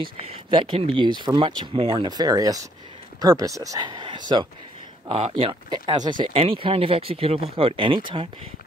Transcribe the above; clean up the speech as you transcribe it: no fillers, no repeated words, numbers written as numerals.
That can be used for much more nefarious purposes. So, you know, as I say, any kind of executable code, anytime.